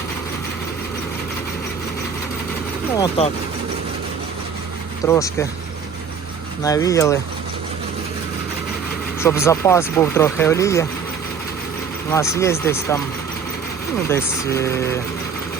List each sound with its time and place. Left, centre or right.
3.2 s speech: centre
5.0 s speech: centre
6.6 s speech: centre
9.2 s speech: centre
12.1 s speech: centre
14.1 s speech: centre